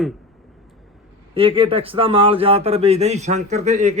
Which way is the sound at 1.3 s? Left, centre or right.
Centre.